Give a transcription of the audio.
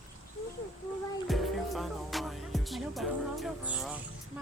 If you find the one, you should never give her up.